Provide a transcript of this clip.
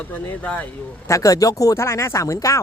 ตัวนี้ได้อยู่ ถ้าเกิดยกคู่เท่าไหร่นะ39,000